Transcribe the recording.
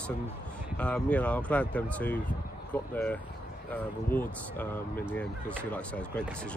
And you know, I'm glad them two got their rewards in the end, because, like I say, it's a great decision.